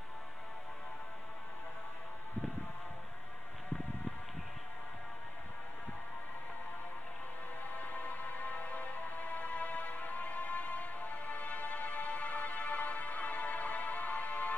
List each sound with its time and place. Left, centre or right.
7.6 s music: left